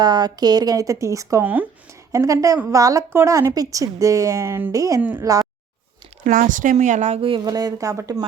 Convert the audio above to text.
కేర్గా అయితే తీసుకోము. ఎందుకంటే వాళ్ళకు కూడా అనిపించిద్ది అండి, లాస్ట్ టైం ఎలాగూ ఇవ్వలేదు కాబట్టి.